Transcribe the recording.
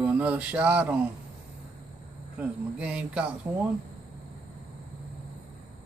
Another shot on since my Gamecocks won.